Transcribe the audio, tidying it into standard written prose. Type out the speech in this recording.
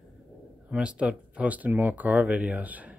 I'm going to start posting more car videos.